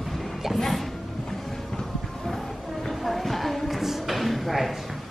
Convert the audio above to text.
Yes. Perfect. Right.